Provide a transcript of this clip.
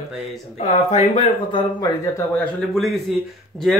ফাহিম ভাইর কথার মাঝে যেটা কই, আসলে ভুলি গেছি যে।